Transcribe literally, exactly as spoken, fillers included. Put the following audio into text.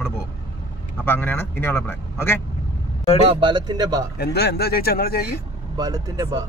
പോകും. അപ്പൊ അങ്ങനെയാണ് ഇനിയുള്ള പ്ലാൻ. ഓക്കെ, ബലത്തിന്റെ ബാ. എന്ത് എന്താ ചോദിച്ചാ? എന്നാ ചോദിക്കും? ബലത്തിന്റെ ബാ.